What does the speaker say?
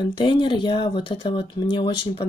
Контейнер я вот это вот мне очень понравился.